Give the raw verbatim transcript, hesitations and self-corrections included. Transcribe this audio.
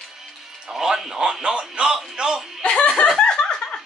Oh, no, no, no, no.